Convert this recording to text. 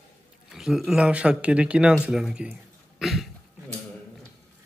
লাউ শাক কেটে কিনে আনছিল নাকি?